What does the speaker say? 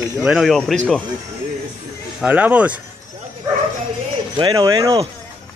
Bueno, viejo Prisco. Hablamos. Bueno, bueno.